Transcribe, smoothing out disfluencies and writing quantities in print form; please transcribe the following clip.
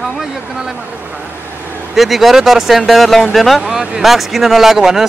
त्यति गर्यो तर सेनिटाइजर लाउँदैन, मास्क किन नलाएको भनेर।